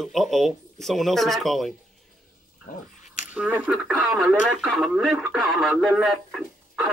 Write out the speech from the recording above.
Uh-oh, someone else is calling. Oh. Mrs. Comma, Lynette, comma, Miss Comma, Lynette.